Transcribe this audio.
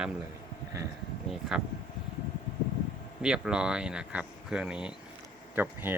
ำเลย นี่ครับ เรียบร้อยนะครับ เครื่องนี้ จบเหตุ